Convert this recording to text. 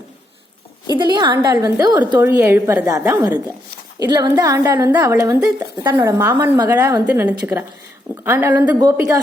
இதுலயும் ஆண்டாள் வந்து ஒரு தோழியை எழுப்புறதா தான் வருது. இதுல வந்து ஆண்டாள் வந்து அவளை வந்து தன்னோட மாமன் மகளா வந்து நினைச்சுக்கிறா. ஆண்டாள் வந்து கோபிகா.